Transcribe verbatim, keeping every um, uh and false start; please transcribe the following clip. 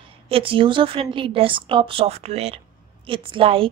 It's user-friendly desktop software. It's like